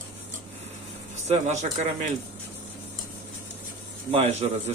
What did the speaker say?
Все, наша карамель майже.